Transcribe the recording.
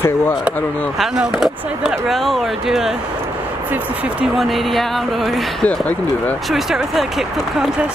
Okay, what? I don't know. I don't know, blindside that rail or do a 50-50 180 out or... Yeah, I can do that. Should we start with a kickflip contest?